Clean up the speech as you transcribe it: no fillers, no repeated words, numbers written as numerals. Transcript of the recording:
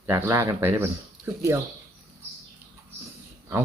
จากลากันไปได้บัดนี้ คืบเดียว